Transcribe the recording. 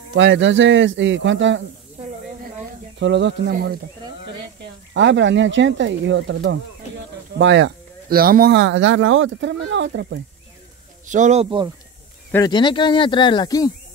Pues entonces, ¿y cuántas? Solo dos tenemos ahorita. Ah, pero ni 80 y otras dos. Vaya, le vamos a dar la otra, tráeme la otra pues. Solo por... Pero tiene que venir a traerla aquí.